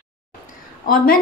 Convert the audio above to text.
और मैं।